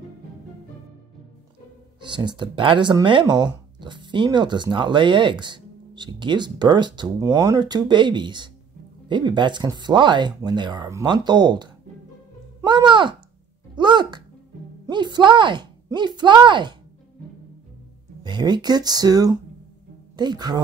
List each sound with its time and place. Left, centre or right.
2.0 s speech: centre
13.7 s music: centre
14.9 s speech: centre
18.2 s speech: centre